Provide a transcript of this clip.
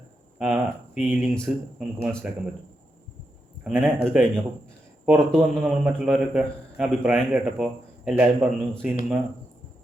ആ ഫീലിങ്സ് നമുക്ക് മനസ്സിലാക്കാൻ പറ്റും. അങ്ങനെ അത് കഴിഞ്ഞു. അപ്പോൾ പുറത്ത് വന്ന് നമ്മൾ മറ്റുള്ളവരൊക്കെ അഭിപ്രായം കേട്ടപ്പോൾ എല്ലാവരും പറഞ്ഞു സിനിമ.